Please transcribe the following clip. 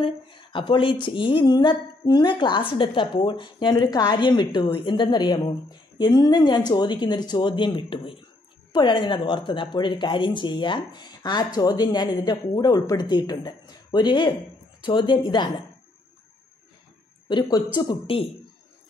അപ്പോൾ ഇന്ന് ക്ലാസ് എടുത്തപ്പോൾ ഞാനൊരു കാര്യം വിട്ടുപോയി. എന്തെന്നറിയാമോ? എന്നും ഞാൻ ചോദിക്കുന്നൊരു ചോദ്യം വിട്ടുപോയി. ഇപ്പോഴാണ് ഞാനത് ഓർത്തത്. അപ്പോഴൊരു കാര്യം ചെയ്യാം, ആ ചോദ്യം ഞാൻ ഇതിന്റെ കൂടെ ഉൾപ്പെടുത്തിയിട്ടുണ്ട്. ഒരു ചോദ്യം ഇതാണ്. ഒരു കൊച്ചുകുട്ടി